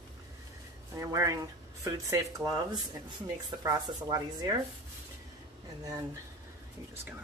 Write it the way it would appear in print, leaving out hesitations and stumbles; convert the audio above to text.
I am wearing food safe gloves. It makes the process a lot easier. And then you're just gonna